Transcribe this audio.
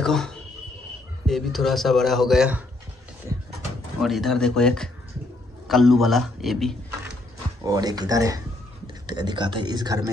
देखो ये भी थोड़ा सा बड़ा हो गया, ठीक है। और इधर देखो एक कल्लू वाला ये भी, और एक इधर है, देखते दिखाते हैं इस घर में।